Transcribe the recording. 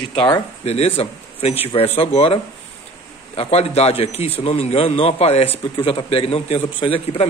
Editar, beleza? Frente e verso agora. A qualidade aqui, se eu não me engano, não aparece, porque o JPEG não tem as opções aqui pra